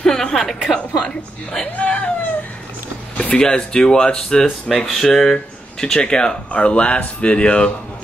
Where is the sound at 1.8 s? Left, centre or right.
Left.